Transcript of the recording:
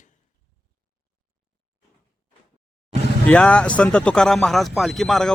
या संत तुकाराम महाराज पालखी मार्गावर.